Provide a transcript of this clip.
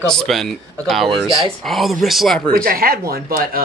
Spend hours. These guys. Oh, the wrist slappers. Which I had one, but